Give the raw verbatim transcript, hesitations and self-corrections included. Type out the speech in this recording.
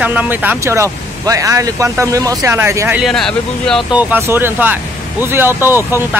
năm mươi tám triệu đồng. Vậy ai quan tâm đến mẫu xe này thì hãy liên hệ với Vũ Duy Auto qua số điện thoại Vũ Duy Auto không tám.